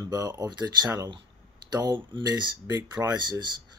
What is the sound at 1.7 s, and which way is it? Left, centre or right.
Speech, right.